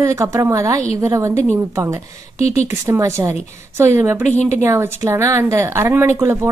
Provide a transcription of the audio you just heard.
அப்புறமா தான் இவரை வந்து நியமிப்பாங்க, டிடி கிருஷ்ணமாச்சாரி. ஸோ இது நம்ம எப்படி ஹிண்ட் ஞாபகம் வச்சுக்கலாம்னா, அந்த அரண்மனைக்குள்ள.